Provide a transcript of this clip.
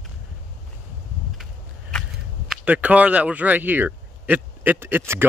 The car that was right here, it's gone.